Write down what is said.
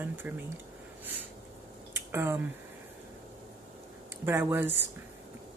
For me. But I was